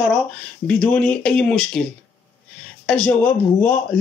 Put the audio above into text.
بدون أي مشكل؟ الجواب هو.